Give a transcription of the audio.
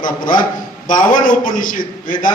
Purana, 52 Upanishad, Vedanta.